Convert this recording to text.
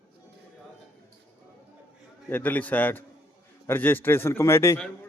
ایدھرلی side registration committee.